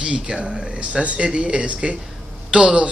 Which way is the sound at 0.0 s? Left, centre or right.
Right.